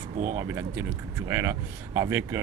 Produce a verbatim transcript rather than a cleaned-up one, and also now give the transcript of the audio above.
Sport, avec l'antenne culturelle, avec.